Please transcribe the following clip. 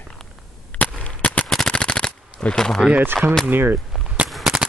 Wait, get behind me. Yeah, it's coming near it.